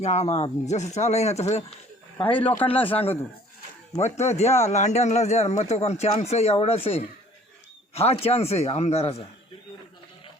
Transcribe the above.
जसं चालू आहे ना तसं काही लोकांना सांगतो, मतं द्या, लांड्यांना द्या मतं. कोण चान्स एवढाच आहे, हा चान्स आहे आमदाराचा.